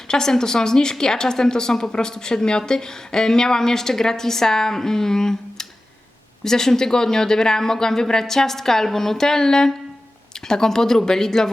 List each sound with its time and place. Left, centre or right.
0.1 s a woman's voice: centre